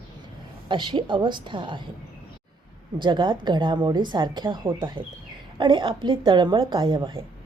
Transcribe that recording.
अशी अवस्था आहे. जगात घडामोडी सारख्या होत आहेत आणि आपली तळमळ कायम आहे.